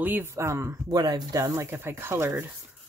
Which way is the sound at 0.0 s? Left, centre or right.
Right.